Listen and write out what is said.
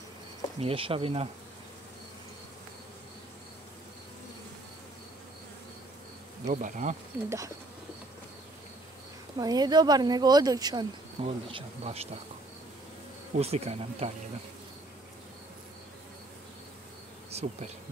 Mješavina. Dobar, a? Da. Ma nije dobar, nego odličan. Odličan, baš tako. Uslikaj nam taj jedan. Super.